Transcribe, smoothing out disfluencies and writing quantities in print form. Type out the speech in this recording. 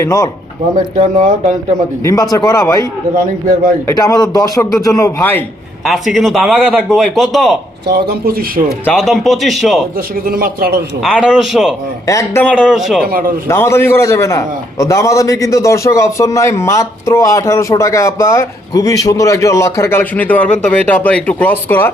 নর। বামেরটা নর, ডানেরটা মাদি। ডিম বাচ্চা করা ভাই? এটা রানিং পেয়ার ভাই। এটা আমাদের দর্শকদের জন্য ভাই আজকে কিন্তু ধামাকা থাকবো ভাই। কত? চাওয়া দাম 2500। চাওয়া দাম 2500। দর্শকের জন্য মাত্র 1800। 1800। হ্যাঁ। একদম 1800। একদম 1800। দামাদামি করা যাবে না। না। তো দামাদামি কিন্তু দর্শক অপশন নাই, মাত্র 1800 টাকা আপনার খুবই সুন্দর একজন লক্ষার কালেকশন নিতে পারবেন। তবে এটা আপনার একটু ক্রস করা।